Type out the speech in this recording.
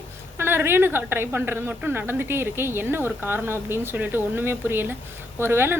ஆனால் ரேணுகா ட்ரை பண்ணுறது மட்டும் நடந்துகிட்டே இருக்கே, என்ன ஒரு காரணம் அப்படின்னு சொல்லிட்டு ஒன்றுமே புரியலை. ஒருவேளை.